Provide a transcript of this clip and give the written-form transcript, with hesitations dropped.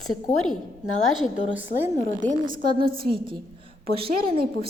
Цикорій належить до рослин родини складноцвіті, поширений по